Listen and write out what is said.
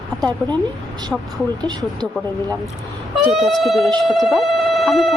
আর তারপরে আমি সব ফুলকে শুদ্ধ করে নিলাম। যেহেতু আজকে বৃহস্পতিবার, আমি।